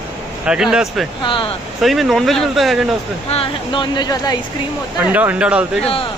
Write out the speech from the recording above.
Hagen dance पे? हाँ। सही में नॉन वेज मिलता है हैगन डास पे? हाँ, नॉन वेज वाला आइसक्रीम होता है। अंडा डालते हैं क्या? हाँ।